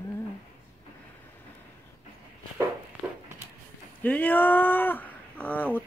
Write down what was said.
주니어! 아, 옷.